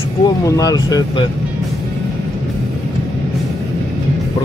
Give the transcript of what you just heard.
Пешком у нас же это.